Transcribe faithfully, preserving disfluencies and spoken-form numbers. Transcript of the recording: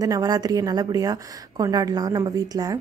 நவராத்திரியை நல்லபடியாக கொண்டாடலாம் நம்ம வீட்டில்.